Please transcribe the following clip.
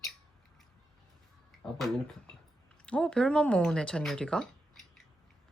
아빠는 이렇게 할 거야. 어, 별만 모으네, 찬율이가.